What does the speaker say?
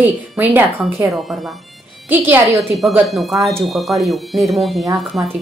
મૈંડા ખંખેરો કરવા. કિકિયારીઓથી ભગતનું કાળજું કકળ્યું. નિર્મોહી આંખમાંથી.